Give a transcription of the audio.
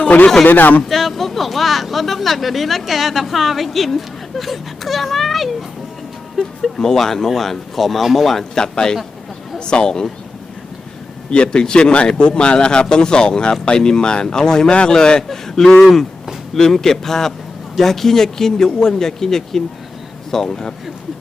คนนี้คนแนะนำ เจอปุ๊บบอกว่าลดน้ำหนักเดี๋ยวนี้นะแกแต่พาไปกิน คืออะไร เมื่อวานขอเมาส์เมื่อวานจัดไปสองเหยียบถึงเชียงใหม่ปุ๊บมาแล้วครับ ต้องสองครับ ไปนิมมานอร่อยมากเลย ลืมเก็บภาพ อย่ากินอย่ากินเดี๋ยวอ้วนอย่ากินอย่ากินสองครับ